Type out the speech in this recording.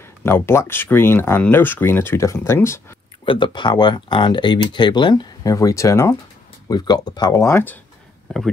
Now black screen and no screen are two different things. With the power and AV cable in, if we turn on, we've got the power light. If we